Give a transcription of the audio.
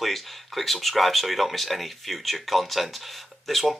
Please click subscribe so you don't miss any future content. This one